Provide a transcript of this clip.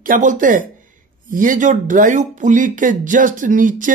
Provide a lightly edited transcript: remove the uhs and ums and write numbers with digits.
क्या बोलते हैं, ये जो ड्राइव पुली के जस्ट नीचे।